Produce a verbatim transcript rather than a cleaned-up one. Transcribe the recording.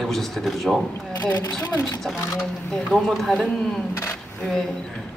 해보셨을 텐데, 그죠? 네, 춤은 진짜 많이 했는데 너무 다른 류의.